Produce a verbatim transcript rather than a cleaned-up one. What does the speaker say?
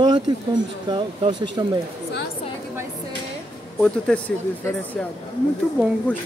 Short como calças também. Só a saia que vai ser outro tecido diferenciado. Muito bom, gostei.